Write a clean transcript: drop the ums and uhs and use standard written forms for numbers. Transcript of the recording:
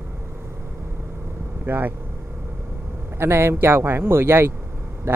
Rồi anh em chờ khoảng 10 giây.